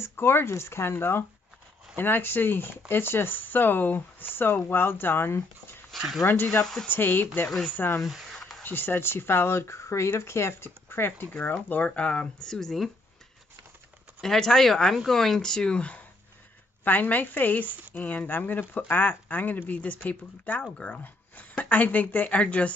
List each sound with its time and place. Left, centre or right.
0.1 s speech: left
5.9 s speech: centre
6.2 s speech: left
6.6 s speech: centre
6.9 s speech: left
11.4 s speech: left
12.4 s speech: centre
14.2 s speech: centre
15.8 s speech: left
16.8 s speech: left